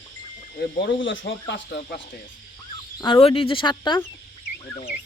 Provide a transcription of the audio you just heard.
এই বড়গুলো সব পাঁচটা পাঁচটাই আছে। আর ওইটি যে সাতটা? ওটা।